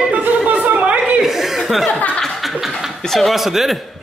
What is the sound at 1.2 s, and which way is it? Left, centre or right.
Speech, centre.